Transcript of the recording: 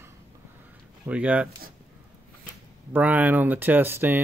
We got Brian on the test stand.